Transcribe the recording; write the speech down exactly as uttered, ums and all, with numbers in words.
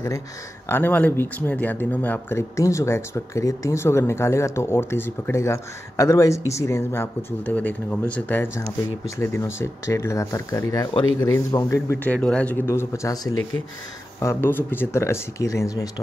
करें। आने वाले वीक्स में या दिनों में आप करीब तीन सौ का एक्सपेक्ट करिए। तीन सौ अगर निकालेगा तो और तेज़ी पकड़ेगा, अदरवाइज इसी रेंज में आपको झूलते हुए देखने को मिल सकता है, जहां पे ये पिछले दिनों से ट्रेड लगातार कर ही रहा है और एक रेंज बाउंडेड भी ट्रेड हो रहा है जो कि दो सौ पचास से लेके दो सौ पचहत्तर अस्सी की रेंज में स्टॉक।